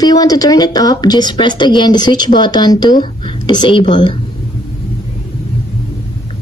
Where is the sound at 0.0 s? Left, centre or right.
Centre.